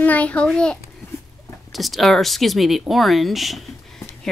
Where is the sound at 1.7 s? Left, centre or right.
Centre.